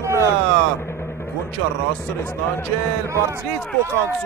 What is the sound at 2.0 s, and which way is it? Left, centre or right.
Speech, left.